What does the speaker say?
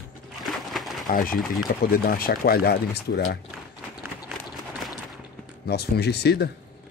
Agita aqui para poder dar uma chacoalhada e misturar nosso fungicida.